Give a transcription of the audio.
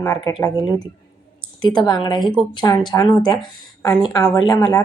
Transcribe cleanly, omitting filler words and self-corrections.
मार्केटला गेली होती. तिथं बांगड्याही खूप छान छान होत्या आणि आवडल्या मला.